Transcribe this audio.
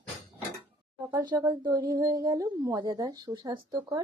সকাল সকাল তৈরি হয়ে গেল মজাদার সুস্বাস্থ্যকর।